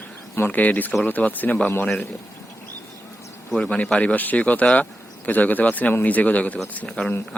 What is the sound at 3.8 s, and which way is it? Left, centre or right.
Speech, left.